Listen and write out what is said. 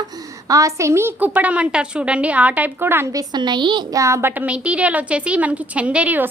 Semi Kuppadam అంటారు చూడండి, ఆ టైప్ కూడా అనిపిస్తున్నాయి. బట్ మెటీరియల్ వచ్చేసి మనకి చందేరి.